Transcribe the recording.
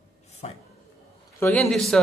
Fine. So again, this